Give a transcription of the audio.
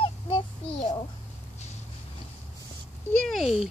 The seal. Yay!